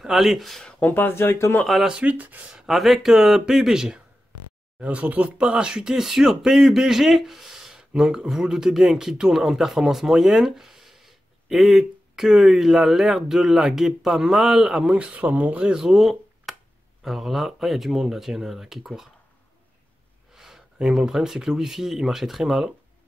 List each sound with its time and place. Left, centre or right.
0.0 s speech: centre
0.6 s speech: centre
0.8 s speech: left
2.0 s speech: right
2.7 s speech: centre
4.7 s speech: right
15.7 s speech: centre
20.3 s speech: centre